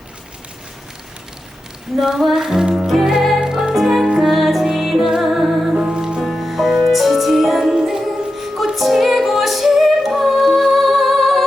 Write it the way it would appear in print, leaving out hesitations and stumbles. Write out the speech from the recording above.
너와 함께 언제까지나 지지 않는 꽃이고 싶어.